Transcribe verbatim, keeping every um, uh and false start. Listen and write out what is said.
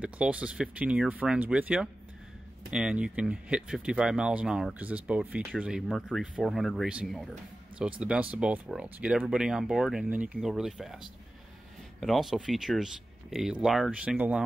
The closest fifteen of your friends with you, and you can hit fifty-five miles an hour because this boat features a Mercury four hundred racing motor. So it's the best of both worlds. You get everybody on board and then you can go really fast. It also features a large single lounge.